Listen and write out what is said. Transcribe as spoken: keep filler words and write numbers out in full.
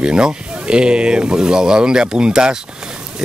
¿No? Eh, ¿A dónde apuntás?